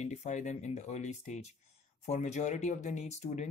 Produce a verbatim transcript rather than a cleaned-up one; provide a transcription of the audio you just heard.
Identify them in the early stage. For majority of the NEET students,